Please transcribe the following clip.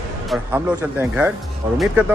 और हम लोग चलते हैं घर। और उम्मीद करता हूँ।